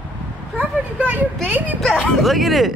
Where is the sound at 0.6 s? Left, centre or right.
Right.